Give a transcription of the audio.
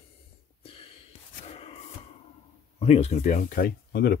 I think that's going to be okay. I'm going to